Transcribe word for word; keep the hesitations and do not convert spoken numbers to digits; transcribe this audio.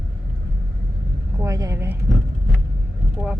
กลัวใหญ่เลย กลัว